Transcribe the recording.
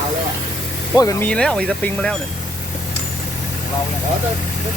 โอ้ยมันมีแล้วมีสปริงมาแล้วเนี่ย เราเนี่ย อ๋อแต่